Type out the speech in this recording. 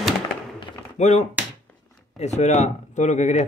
Bueno, eso era todo lo que quería.